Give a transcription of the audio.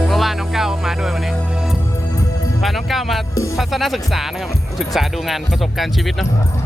เพราะว่าน้องก้าวมาด้วยวันนี้ พาน้องก้าวมาทัศนศึกษานะครับ ศึกษาดูงานประสบการณ์ชีวิตเนาะ